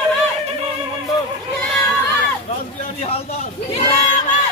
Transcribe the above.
Kiran Mondal, Rashbehari Haldar.